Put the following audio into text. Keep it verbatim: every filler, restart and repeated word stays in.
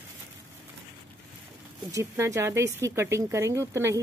जितना ज़्यादा इसकी कटिंग करेंगे उतना ही।